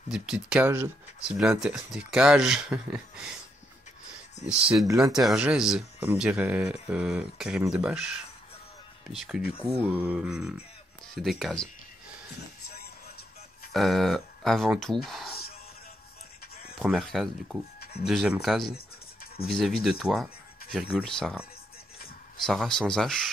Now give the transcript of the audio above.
Des petites cages, c'est de des cages. C'est de l'intergèse, comme dirait Karim Debbache, puisque du coup, c'est des cases. Avant tout, première case du coup, deuxième case, vis-à-vis de toi, virgule, Sarah. Sarah sans H.